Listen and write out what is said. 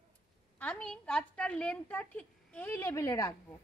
আমি গাছটার লেন্থটা ঠিক এই লেভেলে রাখবো।